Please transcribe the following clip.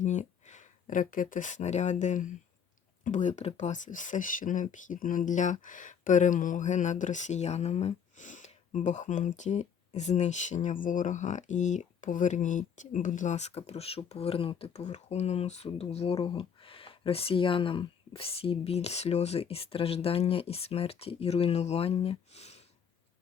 Ракети, снаряди, боєприпаси, все, що необхідно для перемоги над росіянами в Бахмуті, знищення ворога. І поверніть, будь ласка, прошу повернути по Верховному суду ворогу, росіянам всі біль, сльози і страждання, і смерті, і руйнування.